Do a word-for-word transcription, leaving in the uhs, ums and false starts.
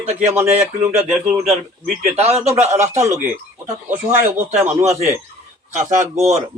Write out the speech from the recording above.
থাকিয়া মানে এক কিলোমিটার দেড় কিলোমিটার ভিতরে, তাও একদম রা- রাস্তার লগে, অর্থাৎ অসহায় অবস্থায় মানুষ আছে, কাঁচা গড়।